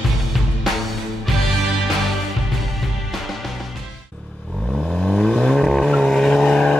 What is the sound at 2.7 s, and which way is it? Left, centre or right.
Music, centre.